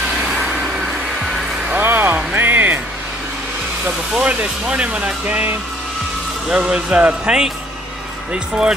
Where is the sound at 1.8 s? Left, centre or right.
Right.